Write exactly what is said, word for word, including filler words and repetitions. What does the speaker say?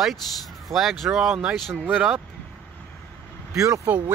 Lights, flags are all nice and lit up. Beautiful.